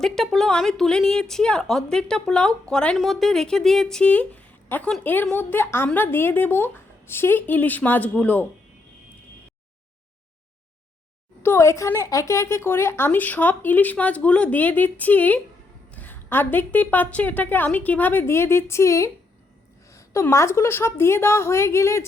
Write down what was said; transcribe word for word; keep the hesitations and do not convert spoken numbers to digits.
অর্ধেকটা পোলাও আমি তুলে নিয়েছি আর অর্ধেকটা পোলাও কড়াইয়ের মধ্যে রেখে দিয়েছি। এখন এর মধ্যে আমরা দিয়ে দেব সেই ইলিশ মাছগুলো। তো এখানে একে একে করে আমি সব ইলিশ মাছগুলো দিয়ে দিচ্ছি। আর দেখতেই পাচ্ছ এটাকে আমি কিভাবে দিয়ে দিচ্ছি। তো মাছগুলো সব দিয়ে দেওয়া হয়ে গেলে।